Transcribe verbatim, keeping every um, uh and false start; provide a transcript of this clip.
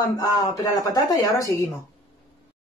A pelar la patata y ahora seguimos.